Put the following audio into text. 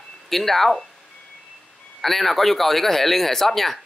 Kín đáo. Anh em nào có nhu cầu thì có thể liên hệ shop nha.